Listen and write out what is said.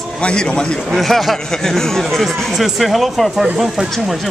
My hero, my hero. Say hello for the one, for Team.